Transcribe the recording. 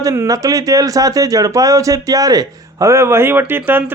નકલી તેલ સાથે ઝડપાયો છે, ત્યારે હવે વહીવટી તંત્ર.